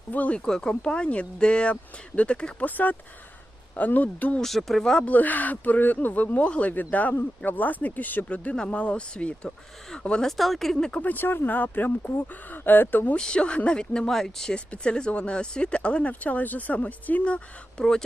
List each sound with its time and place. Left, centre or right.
0.1 s speech: left
0.3 s speech: centre
2.6 s speech: left
4.4 s speech: centre
5.0 s speech: left
8.5 s speech: left
10.2 s speech: centre
11.0 s speech: left
13.1 s speech: centre
14.5 s speech: left
17.7 s speech: centre